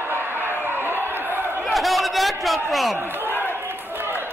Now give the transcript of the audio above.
Where the hell did that come from?